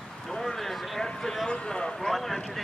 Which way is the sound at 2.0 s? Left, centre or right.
Centre.